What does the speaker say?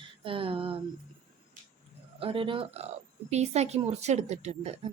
ഓരോരോ പീസാക്കി മുറിച്ചെടുത്തിട്ടുണ്ട്.